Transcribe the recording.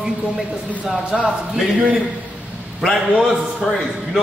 You gonna make us lose our jobs again. Nigga, you ain't even... Black ones is crazy. You know.